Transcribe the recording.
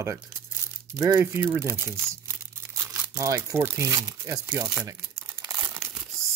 Very few redemptions. Not like 14 SP Authentic.